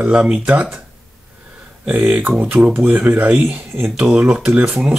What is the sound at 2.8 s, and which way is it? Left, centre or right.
Speech, right.